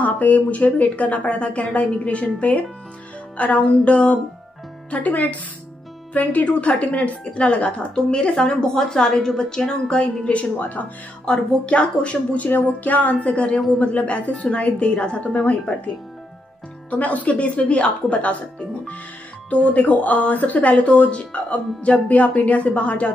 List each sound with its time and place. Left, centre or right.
0.0 s speech: left
6.4 s speech: left
7.9 s a woman's voice: centre
12.4 s speech: left
16.9 s speech: left
19.5 s speech: left